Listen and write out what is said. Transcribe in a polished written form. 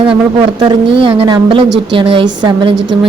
നമ്മൾ പുറത്തിറങ്ങി അങ്ങനെ അമ്പലം ചുറ്റിയാണ് ഗൈസ്. അമ്പലം ചുറ്റുമ്പോൾ.